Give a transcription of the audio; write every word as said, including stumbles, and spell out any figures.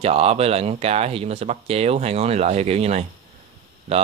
Trỏ với lại ngón cái thì chúng ta sẽ bắt chéo hai ngón này lại theo kiểu như này. Đó.